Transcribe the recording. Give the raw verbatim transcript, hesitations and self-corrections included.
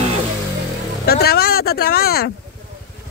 Está trabada, está trabada.